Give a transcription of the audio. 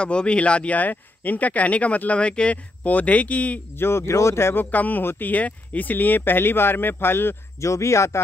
वो भी हिला दिया है। इनका कहने का मतलब है कि पौधे की जो ग्रोथ है वो कम होती है, इसलिए पहली बार में फल जो भी आता।